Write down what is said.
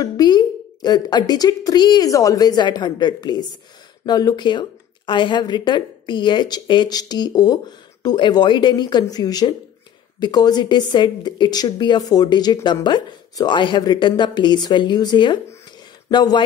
Be a digit 3 is always at 100 place. Now look here, I have written THHTO to avoid any confusion because it is said it should be a 4-digit number. So I have written the place values here. Now why